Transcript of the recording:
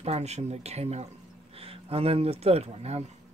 Expansion that came out, and then the third one. Now,